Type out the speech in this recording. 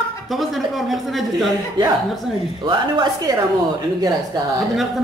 10 sano ka hor meeqa sana jirta adiga? Ya. Meeqa sana jirta? Waa ani waa iska yaraa, mo cunug yaraa iska ahaa. Hadda meeqa?